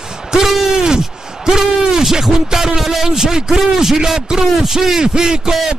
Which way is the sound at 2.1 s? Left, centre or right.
Centre.